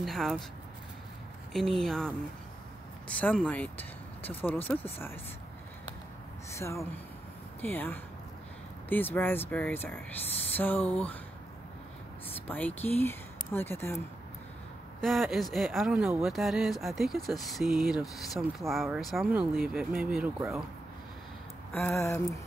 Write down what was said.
Have any sunlight to photosynthesize. So yeah, these raspberries are so spiky. Look at them. That is it. I don't know what that is. I think it's a seed of some flower, so I'm gonna leave it. Maybe it'll grow.